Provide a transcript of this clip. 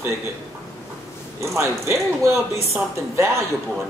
Figured it might very well be something valuable in